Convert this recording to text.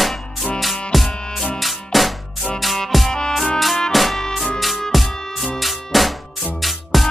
(no speech)